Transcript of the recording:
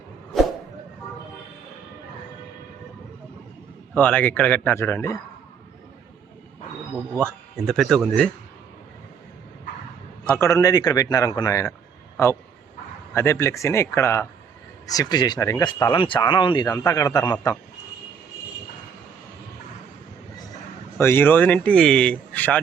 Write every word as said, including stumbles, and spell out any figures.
So అలాగే ఇక్కడ కట్టినారు చూడండి. వా, ఎంత పెద్దగా ఉంది ఇది. అక్కడ ఉండేది ఇక్కడ పెట్టినారు అనుకున్నాను నేను. అవు, అదే ఫ్లెక్సీని ఇక్కడ షిఫ్ట్ చేసినారు. ఇంకా స్థలం చాలా ఉంది, ఇదంతా కడతారు మొత్తం. సో ఈ రోజు నుండి షార్ట్.